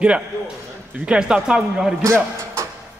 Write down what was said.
Get out. If you can't stop talking, you gotta get out.